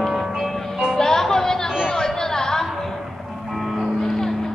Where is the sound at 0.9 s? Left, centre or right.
Centre.